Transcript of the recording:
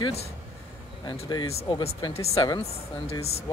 And today is August 27th and is